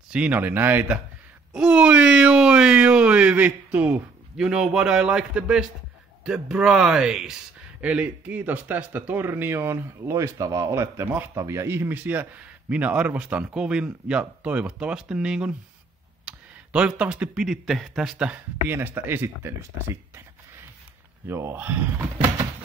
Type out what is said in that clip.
Siinä oli näitä. Ui, ui, ui, vittu. You know what I like the best? The price. Eli kiitos tästä Tornioon. Loistavaa, olette mahtavia ihmisiä. Minä arvostan kovin ja toivottavasti piditte tästä pienestä esittelystä sitten. Joo.